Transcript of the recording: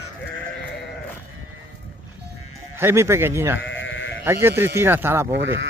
Es mi pequeñina. Ay, qué tristina está la pobre.